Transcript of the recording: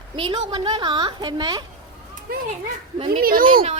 มีลูกมันด้วยเหรอ เห็นไหม ไม่เห็นอ่ะ มันมีตัวน้อยๆ